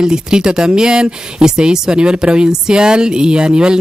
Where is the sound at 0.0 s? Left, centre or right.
Centre.